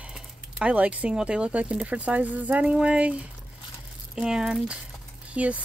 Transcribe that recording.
I like seeing what they look like in different sizes anyway. And he is